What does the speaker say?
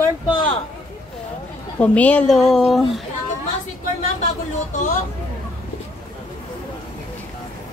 Corn po. Pomelo. Ma'am, sweet corn ma'am, bagong luto.